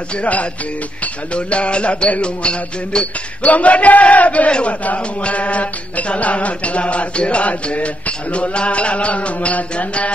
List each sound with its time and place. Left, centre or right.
0.2 s music: left
3.5 s music: left
4.5 s music: left